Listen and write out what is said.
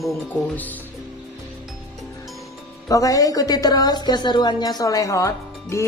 Bungkus. Pokoknya ikuti terus keseruannya Solehot di